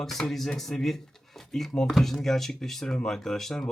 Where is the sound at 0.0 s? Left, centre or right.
Centre.